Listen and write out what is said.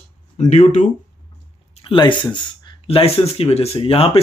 Due to licence, licence की वजह से। यहाँ पे।